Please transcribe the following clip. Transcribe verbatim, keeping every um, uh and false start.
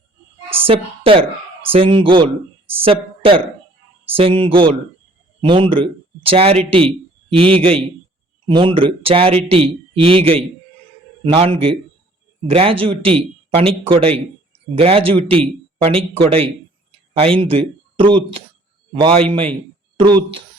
Sceptre செங்கோல். Sceptre செங்கோல். மூன்று, சேரிட்டி ஈகை. மூன்று, சேரிட்டி ஈகை. நான்கு, கிராஜுவிட்டி பணிக்கொடை. கிராஜுவிட்டி பணிக்கொடை. ஐந்து, ட்ரூத் வாய்மை. ட்ரூத்.